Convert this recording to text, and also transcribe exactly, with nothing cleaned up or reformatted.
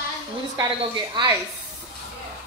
We just gotta go get ice.